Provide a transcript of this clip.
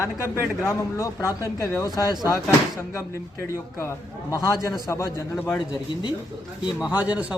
కనకంపేట గ్రామంలో ప్రాథమిక వ్యవసాయ సహకార సంఘం లిమిటెడ్ యొక్క మహాజన సభ జనరల్ బాడీ జరిగింది. ఈ మహాజన సభ.